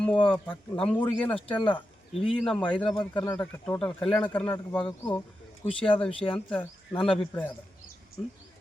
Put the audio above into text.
ನಮ್ಮೂರಿಗೇನು ಅಷ್ಟೇ ಅಲ್ಲ, ಇಡೀ ನಮ್ಮ ಹೈದರಾಬಾದ್ ಕರ್ನಾಟಕ, ಟೋಟಲ್ ಕಲ್ಯಾಣ ಕರ್ನಾಟಕ ಭಾಗಕ್ಕೂ ಖುಷಿಯಾದ ವಿಷಯ ಅಂತ ನನ್ನ ಅಭಿಪ್ರಾಯ ಅದ.